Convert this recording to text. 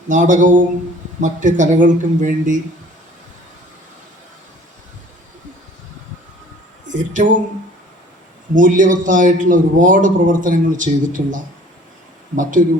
നാടകവും മറ്റ് കലകൾക്കും വേണ്ടി ഏറ്റവും മൂല്യവത്തായിട്ടുള്ള ഒരുപാട് പ്രവർത്തനങ്ങൾ ചെയ്തിട്ടുള്ള മറ്റൊരു.